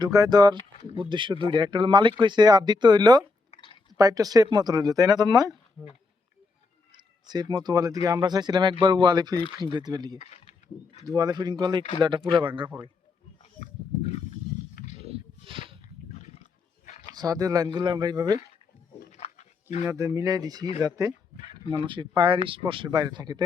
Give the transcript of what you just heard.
ঢুকাই দেওয়ার উদ্দেশ্য দুইটা, একটা হলো মালিক কইছে, আর দ্বিতীয় হইলো পাইপটা সেফ মতো রইলো, তাই না তন্ময়? সেফ মতো ওয়ালের দিকে আমরা চাইছিলাম একবার ওয়ালে ফিটিং করতে পারলি, ওয়ালে ফিটিং করলে এই পিলারটা পুরো ভাঙ্গা পড়ে। ছাদের লাইনগুলো আমরা এইভাবে কিনাতে মিলাই দিছি যাতে মানুষের পায়ের স্পর্শের বাইরে থাকে, তাই।